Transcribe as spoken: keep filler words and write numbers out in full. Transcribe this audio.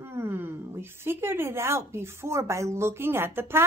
Hmm, we figured it out before by looking at the pattern.